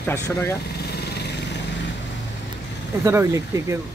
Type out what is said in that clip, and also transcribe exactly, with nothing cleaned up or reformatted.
চারশো টাকা। এছাড়াও ইলেকট্রিকের।